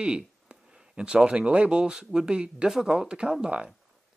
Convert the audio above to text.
Insulting labels would be difficult to come by.